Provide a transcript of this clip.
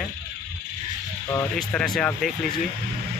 और इस तरह से आप देख लीजिए।